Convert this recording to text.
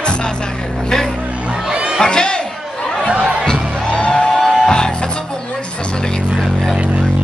Sans arrêt, OK? OK? Ah, faites ça pour moi, je vous assure de rien plus après.